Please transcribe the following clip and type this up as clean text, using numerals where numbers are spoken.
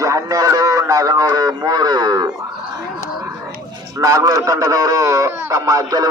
12, Naganur 3. Naganur ತಂಡದವರು ತಮ್ಮ ಗೆಲುವು.